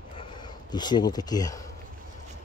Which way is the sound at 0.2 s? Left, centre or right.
Centre.